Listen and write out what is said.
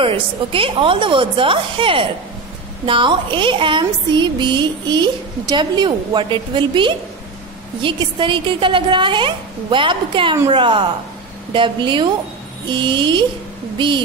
Okay, all the words are here. Now AMCBEW, what it will be? ये किस तरीके का लग रहा है? Web camera. WEB.